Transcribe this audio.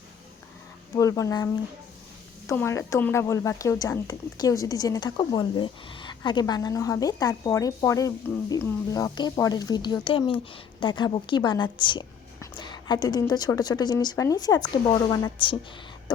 বলবো না আমি, তোমরা বলবা, কেউ যদি জেনে থাকো বলবে। আগে বানানো হবে, তারপরে পরের ব্লকে, পরের ভিডিওতে আমি দেখাবো কি বানাচ্ছি। এতদিন তো ছোট ছোট জিনিস বানিয়েছি, আজকে বড় বানাচ্ছি। তো।